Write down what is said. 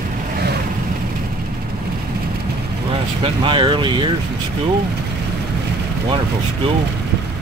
Where I spent my early years in school. Wonderful school.